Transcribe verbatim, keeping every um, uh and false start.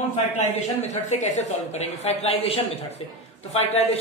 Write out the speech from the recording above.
हम factorisation method से कैसे सॉल्व करेंगे, फैक्टराइजेशन मेथड से। तो फैक्टराइजेशन।